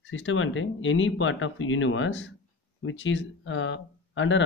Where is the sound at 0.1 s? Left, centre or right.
Left.